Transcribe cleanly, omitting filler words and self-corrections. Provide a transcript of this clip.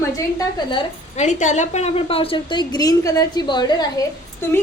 Magenta colour आणि त्याला पण आपण पाहू शकतो ग्रीन कलरची बॉर्डर आहे. तुम्ही.